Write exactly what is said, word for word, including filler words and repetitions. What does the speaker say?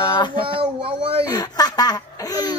Wow, away.